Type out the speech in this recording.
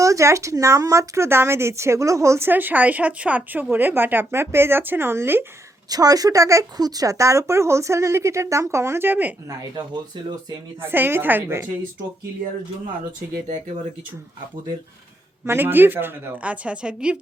Just নামমাত্র দামে দিচ্ছে। এগুলো হোলসেল 750-800 করে, বাট আপনারা পেয়ে যাচ্ছেন অনলি 600 টাকায় খুচরা। তার উপরে হোলসেল নিলে কি এটার দাম কমানো যাবে? না, এটা হোলসেলও সেমই থাকবে। কারণ এটা Same-ই থাকবে। হচ্ছে স্টক ক্লিয়ারের জন্য, আর হচ্ছে গিয়ে এটা একেবারে কিছু আপুদের demand এর মানে গিফট কারণে দেওয়া। আচ্ছা, গিফট।